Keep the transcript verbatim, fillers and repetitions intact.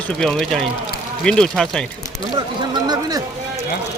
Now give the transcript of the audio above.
રૂપિયામાં વેચાણી. બિંદુ છાસઠ.